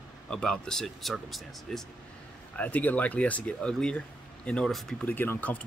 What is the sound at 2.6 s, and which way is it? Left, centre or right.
Speech, centre.